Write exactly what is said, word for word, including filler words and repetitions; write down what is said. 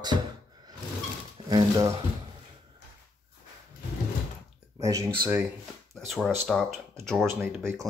And uh, as you can see, that's where I stopped. The drawers need to be cleaned.